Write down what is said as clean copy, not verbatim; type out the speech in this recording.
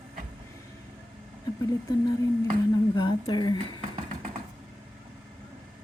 Napalitan na rin nila ng gutter.